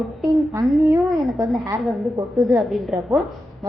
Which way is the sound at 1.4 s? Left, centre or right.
Centre.